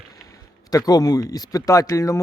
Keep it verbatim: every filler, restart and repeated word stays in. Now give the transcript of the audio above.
В такому іспитательному.